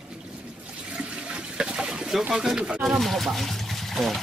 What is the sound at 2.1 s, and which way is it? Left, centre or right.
Speech, centre.